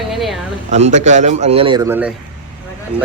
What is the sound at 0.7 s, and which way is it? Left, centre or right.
A man's voice, right.